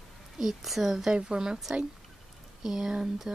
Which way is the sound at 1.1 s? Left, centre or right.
Right.